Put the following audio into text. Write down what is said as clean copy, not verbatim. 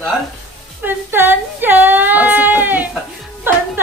Bình tĩnh chị. Bình.